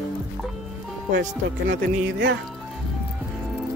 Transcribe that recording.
Puesto que no tenía idea.